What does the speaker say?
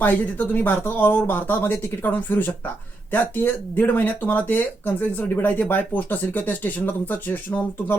पाहिजे तिथं तुम्ही भारतात, ऑल ओव्हर भारतामध्ये तिकीट काढून फिरू शकता. त्या ते 1.5 महिन्यात तुम्हाला ते कन्सेशन सर्टिफिकेट आहे ते बाय पोस्ट असेल किंवा त्या स्टेशनला तुमचा स्टेशनवर तुमचा.